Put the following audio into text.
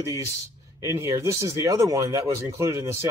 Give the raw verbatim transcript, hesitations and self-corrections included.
These in here. This is the other one that was included in the sale.